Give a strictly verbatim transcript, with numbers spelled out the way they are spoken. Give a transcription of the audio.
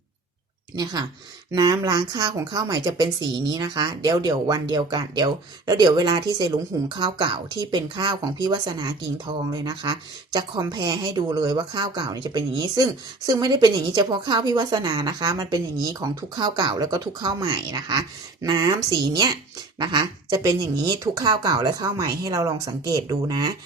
เนี่ยค่ะ น้ำล้างข้าวของข้าวใหม่จะเป็นสีนี้นะคะ เดี๋ยวเดี๋ยววันเดียวกันเดี๋ยวแล้วเดี๋ยวเวลาที่เซลุงหุงข้าวเก่าที่เป็นข้าวของพี่วัสนากิ่งทองเลยนะคะ จะ compare ให้ดูเลยว่าข้าวเก่าเนี่ยจะเป็นอย่างนี้ ซึ่งซึ่งไม่ได้เป็นอย่างนี้เฉพาะข้าวพี่วัสนานะคะ มันเป็นอย่างนี้ของทุกข้าวเก่าแล้วก็ทุกข้าวใหม่นะคะ น้ำสีเนี้ยนะคะ จะเป็นอย่างนี้ทุกข้าวเก่าและข้าวใหม่ให้เราลองสังเกตดูนะ